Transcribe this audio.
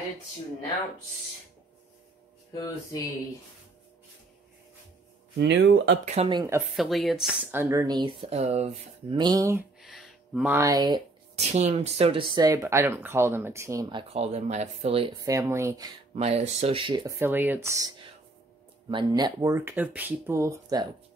To announce who the new upcoming affiliates underneath of me, my team, so to say, but I don't call them a team. I call them my affiliate family, my associate affiliates, my network of people that